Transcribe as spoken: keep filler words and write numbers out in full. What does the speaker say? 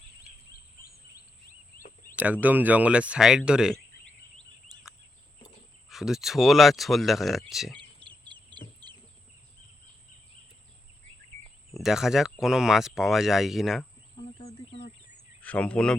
একদম জঙ্গলের সাইড ধরে শুধু ছোল আর ছোল দেখা যাচ্ছে। দেখা যাক কোনো মাছ পাওয়া যায় কি না। সম্পূর্ণ।